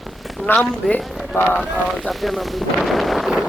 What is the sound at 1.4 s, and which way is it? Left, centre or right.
Speech, left.